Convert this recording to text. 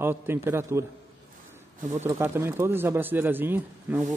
Alta temperatura. Eu vou trocar também todas as abraçadeirazinhas. Não vou.